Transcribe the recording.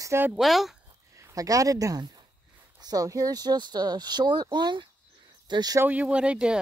Well, I got it done. So here's just a short one to show you what I did.